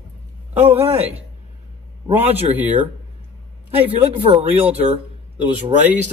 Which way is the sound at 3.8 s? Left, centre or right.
Centre.